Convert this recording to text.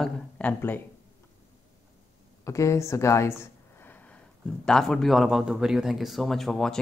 And play. Okay, so guys, that would be all about the video. Thank you so much for watching.